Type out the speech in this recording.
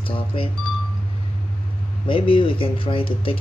Stop it. Maybe we can try to take